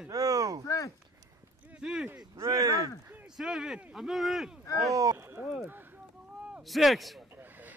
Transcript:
2, 6, 3, 7. I'm moving. 4, 6.